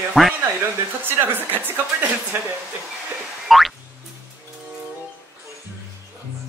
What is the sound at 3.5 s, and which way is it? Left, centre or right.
Music, centre.